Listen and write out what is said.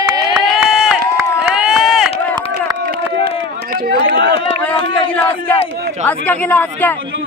हंस के खिला, हंस के खिला, हंस के।